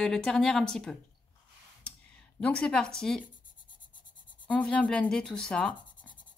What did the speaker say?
Le ternir un petit peu. Donc c'est parti, on vient blender tout ça.